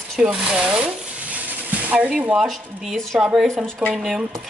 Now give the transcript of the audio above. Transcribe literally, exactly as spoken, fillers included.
Two of those. I already washed these strawberries, so I'm just going to